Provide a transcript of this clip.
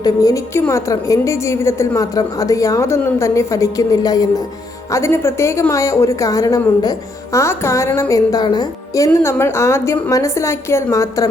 എനിക്ക് മാത്രം, എന്റെ ജീവിതത്തിൽ മാത്രം അത് യാതൊന്നും തന്നെ ഫലിക്കുന്നില്ല എന്ന്. അതിന് പ്രത്യേകമായ ഒരു കാരണമുണ്ട്. ആ കാരണം എന്താണ് എന്ന് നമ്മൾ ആദ്യം മനസ്സിലാക്കിയാൽ മാത്രമേ.